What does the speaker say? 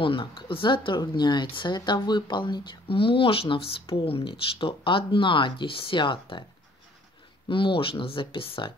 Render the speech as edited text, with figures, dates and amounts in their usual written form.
Затрудняется это выполнить, можно вспомнить, что 1 десятая можно записать.